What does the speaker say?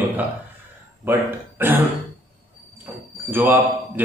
होता। बट जो आप